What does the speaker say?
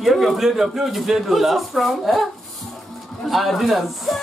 You have your plate, your plate, you plate, Who's this from? Eh? Dinner's.